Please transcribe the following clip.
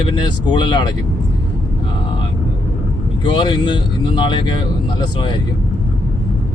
പിന്നെ സ്കൂളെല്ലാം അടയ്ക്കും. മിക്കവാറും ഇന്നും നാളെയൊക്കെ നല്ല സ്നോ ആയിരിക്കും.